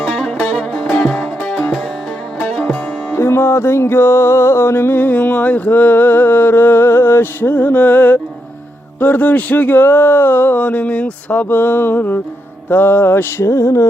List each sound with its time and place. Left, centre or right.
0.5 s music: centre
2.6 s music: left
9.0 s speech: left
13.4 s speech: left